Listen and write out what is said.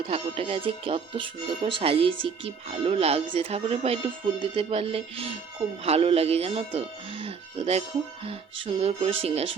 ঠাকুরটাকে আজকে কত সুন্দর করে সাজিয়েছি, কি ভালো লাগছে। ঠাকুরের পায়ে একটু ফুল দিতে পারলে খুব ভালো লাগে জানো তো। তো দেখো সুন্দর করে সিংহাসন।